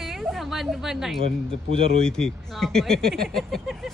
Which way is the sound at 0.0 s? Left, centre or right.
Centre.